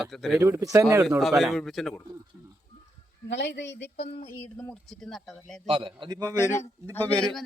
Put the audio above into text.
വേര് പിടിപ്പിച്ച് തന്നെ ഇവിടുന്ന് കൊടുക്കും അല്ലേ? വേര് പിടിപ്പിച്ച് തന്നെ കൊടുക്കും. നിങ്ങളെ ഇതിപ്പം ഈടുന്ന് മുറിച്ചിട്ട് നട്ടതല്ലേ ഇത്? അതെ, അതിപ്പം വേര്, ഇതിപ്പം വേര്.